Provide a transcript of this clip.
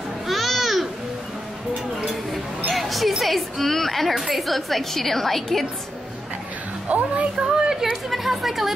She says mm, and her face looks like she didn't like it. Oh my god, yours even has like a little